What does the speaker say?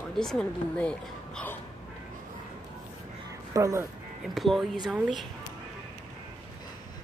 Oh, this is gonna be lit. Bro, look. Employees only.